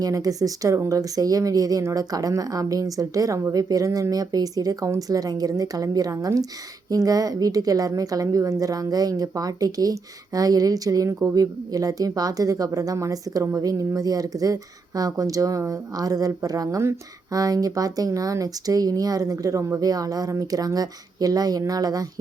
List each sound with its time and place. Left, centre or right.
0.0 s a woman's voice: right